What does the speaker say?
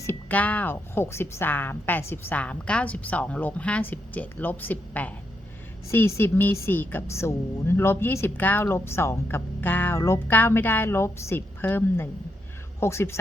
29 63 83 92 ลบ57 ลบ18 40 มี 4 กับ 0 ลบ29 ลบ2 กับ 9 ลบ9 ไม่ได้ลบ10 เพิ่ม 1 63